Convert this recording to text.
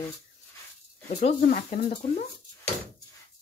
الرز مع الكلام ده كله.